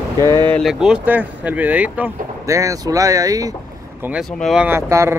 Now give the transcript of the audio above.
Que les guste el videito, dejen su like ahí. Con eso me van a estar